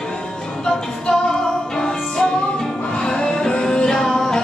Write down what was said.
But the fall won't hurt.